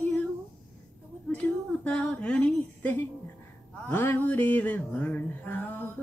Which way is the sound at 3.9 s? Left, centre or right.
Left.